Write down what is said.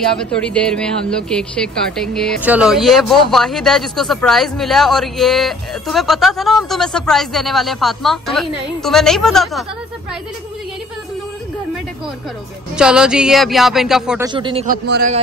यहाँ पे थोड़ी देर में हम लोग केक शेक काटेंगे। चलो ये वो वाहिद है जिसको सरप्राइज मिला है, और ये तुम्हें पता था ना हम तुम्हें सरप्राइज देने वाले हैं फातिमा? नहीं, नहीं। तुम्हें नहीं पता था? पता था सरप्राइज है, लेकिन मुझे ये नहीं पता तुम लोग घर में डेकोर करोगे। चलो जी ये अब यहाँ पे इनका फोटो शूट ही नहीं खत्म हो रहा है।